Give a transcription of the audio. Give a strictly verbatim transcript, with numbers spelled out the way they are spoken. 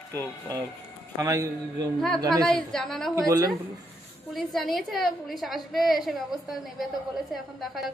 তো আহ, থানায় উম, জানিয়েছেন হ্যাঁ, থানায় তো? কি জানানো হয়েছে। বললেন পুলিশ? পুলিশ জানিয়েছে, পুলিশ আসবে, এসে ব্যবস্থা নেবে তো বলেছে। এখন দেখা যাক।